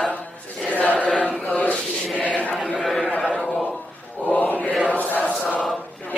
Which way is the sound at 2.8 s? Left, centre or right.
Centre.